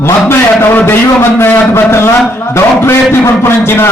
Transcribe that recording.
ಮದ್ಮಯ ಅವಳು ದೈವ ಮದ್ಮಯ ಬತ್ತಲ್ಲ ಡಾಕ್ಟರೇಟ್ ಪನ್ಪುನಂಚಿನ.